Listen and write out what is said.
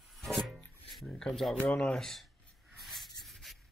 It comes out real nice.